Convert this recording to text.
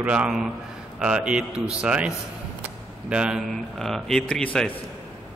Kurang A2 size dan A3 size.